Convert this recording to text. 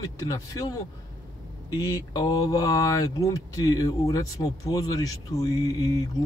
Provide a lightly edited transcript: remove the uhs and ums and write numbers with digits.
Na filmu i glumiti recimo u pozorištu i.